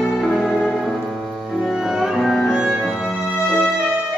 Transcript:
(no speech)